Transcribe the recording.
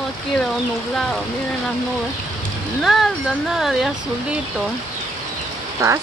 Aquí veo nublado, miren las nubes. Nada, nada de azulito. Está